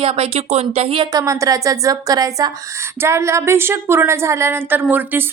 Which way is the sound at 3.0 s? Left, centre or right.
Right.